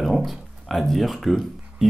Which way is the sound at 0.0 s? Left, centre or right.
Centre.